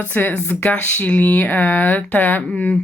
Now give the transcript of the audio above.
Zgasili te